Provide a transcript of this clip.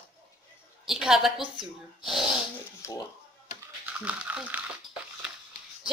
E casa com o Silvio. Boa.